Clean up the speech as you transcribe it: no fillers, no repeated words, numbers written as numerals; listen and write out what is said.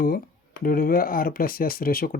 Divide by R plus S ratio.